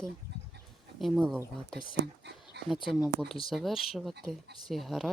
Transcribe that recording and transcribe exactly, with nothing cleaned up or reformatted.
І милуватися. На цьому буду завершувати. Всі гаразд.